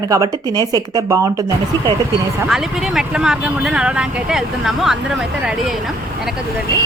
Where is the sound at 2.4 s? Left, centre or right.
Centre.